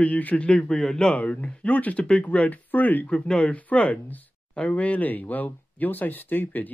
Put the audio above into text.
You should leave me alone. You're just a big red freak with no friends. Oh, really? Well, you're so stupid.